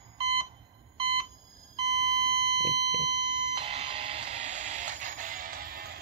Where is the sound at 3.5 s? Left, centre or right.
Right.